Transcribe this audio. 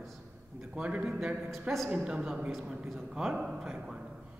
And the quantities that express in terms of base quantities are called derived quantities.